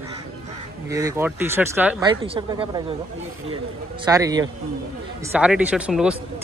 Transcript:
ये देखो, और टी शर्ट्स का भाई, टी शर्ट का क्या प्राइस होगा? सारे ये सारे टी शर्ट्स तुम लोगों को।